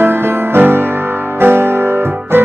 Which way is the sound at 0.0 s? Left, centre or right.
Right.